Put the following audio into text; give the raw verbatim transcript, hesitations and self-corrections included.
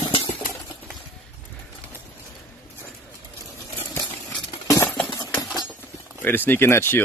Way to sneak in that shield.